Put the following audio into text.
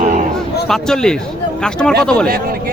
45। Customer কত বলে?